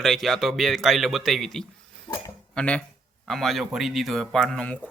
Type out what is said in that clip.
રાખી. આ તો બે કાલે બતાવી હતી. અને આમાં જો ભરી દીધો છે પાનનો મુખ.